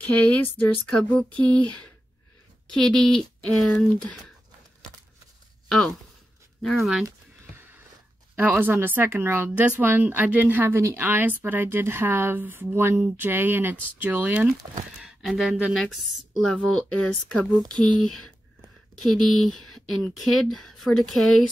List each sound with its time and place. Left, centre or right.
0.2 s speech: left
2.7 s speech: centre
5.7 s speech: centre
6.8 s speech: centre
8.4 s speech: right
15.2 s speech: centre
17.6 s speech: right
19.0 s speech: centre